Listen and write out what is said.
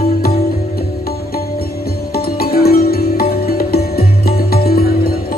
(no speech)